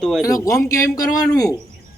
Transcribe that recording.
એટલે ગોમ કેમ કરવાનું?